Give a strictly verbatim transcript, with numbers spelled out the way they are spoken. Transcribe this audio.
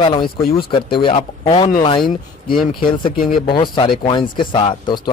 वाला हूँ। इसको यूज़ करते हुए आप ऑनलाइन गेम खेल सकेंगे बहुत सारे कॉइन्स के साथ। दोस्तों।